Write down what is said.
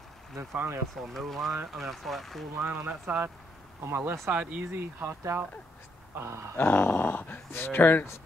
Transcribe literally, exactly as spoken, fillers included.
And then finally I saw no line. I mean, I saw that full line on that side. On my left side, easy, hopped out. Ah, Oh, turn.